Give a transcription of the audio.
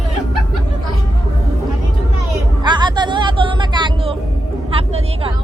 อันนี้ชุดใหม่ เอาตัวนู้นเอาตัวนู้นมากางดู ทับตัวนี้ก่อน